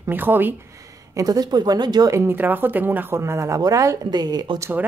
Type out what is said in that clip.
Mi hobby. Entonces, pues bueno, yo en mi trabajo tengo una jornada laboral de 8 horas.